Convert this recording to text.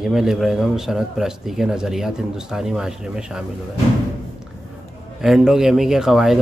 में लिबरलिज्म और सनअत परस्ती के नज़रियात हिंदुस्तानी माशरे में शामिल हुए। एंडोगेमी के क़वायद।